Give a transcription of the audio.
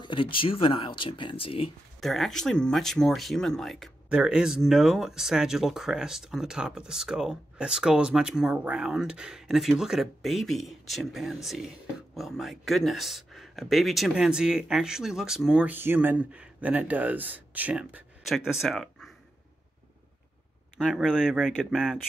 At a juvenile chimpanzee, they're actually much more human-like. There is no sagittal crest on the top of the skull. The skull is much more round. And if you look at a baby chimpanzee, well, my goodness, a baby chimpanzee actually looks more human than it does chimp. Check this out. Not really a very good match.